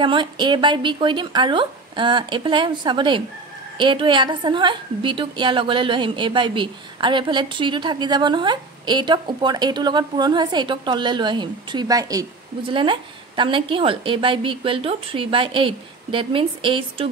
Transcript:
মই এ by B কৈ দিম। আৰু এইফালে চাব দেই, এটো ইয়াত আছে নহয়, বিটোক ইয়াৰ লগলৈ লৈ আহিম, এ বাই বি। আৰু এইফালে থ্ৰীটো থাকি যাব নহয়, এইটক ওপৰত এইটোৰ লগত পূৰণ হৈ আছে, এইটক তললৈ লৈ আহিম, 3 বাই 8। বুজিলেনে? তাৰমানে কি হ'ল? A by B equal to 3 by 8. That means A is to.